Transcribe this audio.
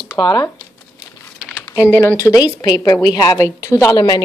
Product. And then on today's paper, we have a $2